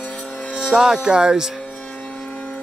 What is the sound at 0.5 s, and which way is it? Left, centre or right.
Speech, centre.